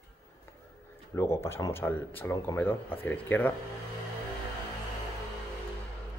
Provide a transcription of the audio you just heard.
Luego pasamos al salón comedor hacia la izquierda.